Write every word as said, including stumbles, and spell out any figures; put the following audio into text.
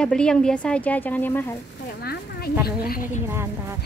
Beli yang biasa aja, jangan yang mahal. Kayak mana ya? Taruh yang kayak gini lah ntar.